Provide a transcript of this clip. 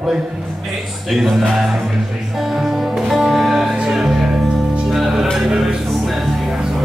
Please stay the night.